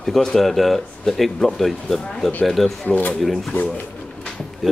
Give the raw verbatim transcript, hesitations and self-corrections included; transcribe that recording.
Because the, the, the egg block the, the, the bladder flow, urine flow. Yeah.